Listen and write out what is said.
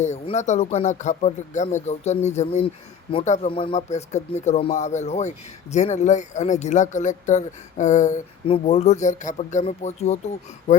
ઉના તાલુકાના ખાપટ ગામે ગૌચરની જમીન મોટા પ્રમાણમાં પેશકદમી કરવામાં આવેલ હોય, જેને લઈ અને જિલ્લા કલેક્ટર નું બુલડોઝર ખાપટ ગામે પહોંચ્યું હતું.